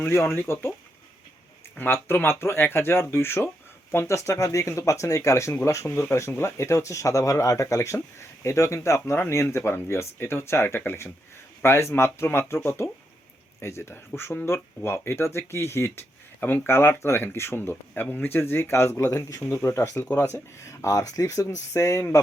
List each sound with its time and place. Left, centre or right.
0.0 s speech: left
1.8 s speech: left
16.4 s speech: left
17.9 s speech: left
19.4 s speech: left
20.1 s speech: left
20.3 s speech: left